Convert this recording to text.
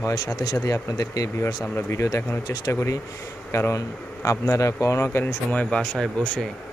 হয় সাথে সাথেই আপনাদেরকে ভিউয়ার্স আমরা ভিডিও দেখানোর চেষ্টা করি, কারণ আপনারা করোনাকালীন সময় বাসায় বসে।